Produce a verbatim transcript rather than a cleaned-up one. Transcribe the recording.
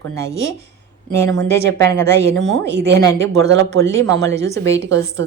ఉన్నాయి. నేను ముందే చెప్పాను కదా, ఎనుము ఇదేనండి. బురదలో పొల్లి మమ్మల్ని చూసి బయటికి వస్తుంది.